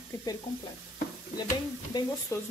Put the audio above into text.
Tempero completo. Ele é bem, bem gostoso.